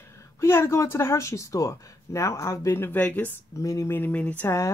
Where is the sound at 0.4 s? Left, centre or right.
Left.